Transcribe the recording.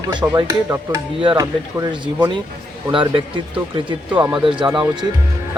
সবাইকে doctor B.R.. আম্বেদকরের জীবনী, ওনার ব্যক্তিত্ব, কৃতিত্ব আমাদের জানা উচিত।